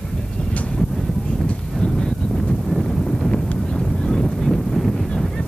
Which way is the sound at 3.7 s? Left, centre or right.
Centre.